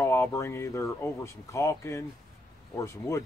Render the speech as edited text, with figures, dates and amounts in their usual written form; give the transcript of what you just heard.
I'll bring either over some caulking or some wood.